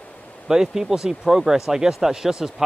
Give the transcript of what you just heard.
But if people see progress, I guess that's just as powerful.